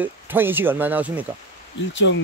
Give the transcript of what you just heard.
토양 이식 얼마 나왔습니까? 1.